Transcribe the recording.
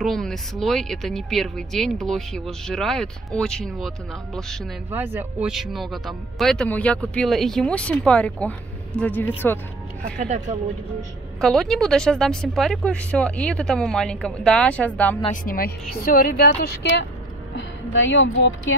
Огромный слой, это не первый день, блохи его сжирают. Очень вот она, блошиная инвазия, очень много там. Поэтому я купила и ему симпарику за 900. А когда колоть будешь? Колоть не буду, я сейчас дам симпарику и все. И вот этому маленькому. Да, сейчас дам, на, снимай. Все, ребятушки, даем Бобке.